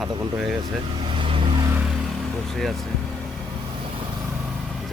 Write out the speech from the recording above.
আধা ঘন্টা হয়ে গেছে, বসে আছে।